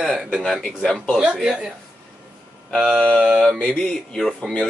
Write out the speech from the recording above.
Dengan example sih ya. Maybe you're familiar.